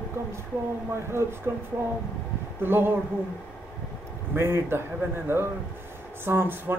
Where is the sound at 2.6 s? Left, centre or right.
Right.